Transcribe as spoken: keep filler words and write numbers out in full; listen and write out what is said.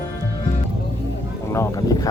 ข้างนอกก็มี